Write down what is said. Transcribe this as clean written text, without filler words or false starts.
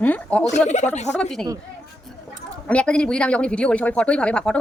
ও তুই photo photo ভাবছিস নাকি? আমি একটা জিনিস বুঝি না, আমি যখন ভিডিও করি সবাই ফটোই ভাবে, ফটো।